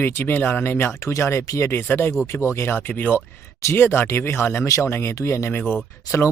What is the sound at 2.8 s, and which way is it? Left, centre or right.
Speech, left.